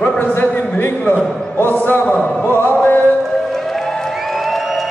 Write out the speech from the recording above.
Representing England, Osama Mohammed.